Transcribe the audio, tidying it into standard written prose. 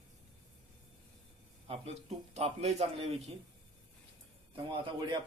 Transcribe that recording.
आपलं तूप तापलंय चांगल्यापैकी, त्यामुळे आता वडी.